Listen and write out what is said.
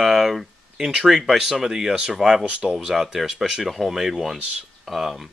Intrigued by some of the survival stoves out there, especially the homemade ones.